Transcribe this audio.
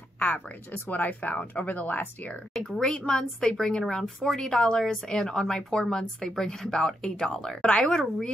Average is what I found over the last year. My great months, they bring in around $40, and on my poor months, they bring in about $1. But I would